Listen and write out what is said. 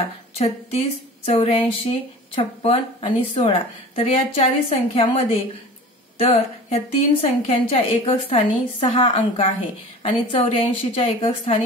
36, 84, 56 आणि 16. तर या चारही संख्यांमध्ये तर ह्या तीन संख्यांच्या एकक स्थानी 6 अंक आहे आणि 84च्या एकक स्थानी.